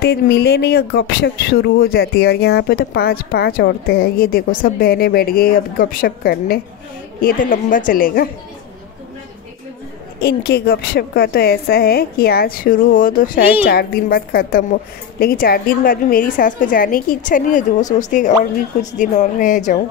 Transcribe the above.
मिले नहीं और गपशप शुरू हो जाती है। और यहाँ पे तो 5-5 औरतें हैं। ये देखो सब बहनें बैठ गई अब गपशप करने, ये तो लंबा चलेगा। इनके गपशप का तो ऐसा है कि आज शुरू हो तो शायद 4 दिन बाद ख़त्म हो, लेकिन 4 दिन बाद भी मेरी सास को जाने की इच्छा नहीं होती, वो सोचती है और भी कुछ दिन और रह जाऊँ।